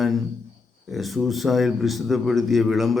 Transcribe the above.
സൂസായിൽ പ്രസിദ്ധപ്പെടുത്തിയ വിളംബരം.